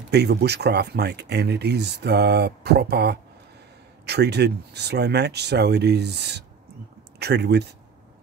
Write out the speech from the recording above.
Beaver Bushcraft make, and it is the proper treated slow match, so it is treated with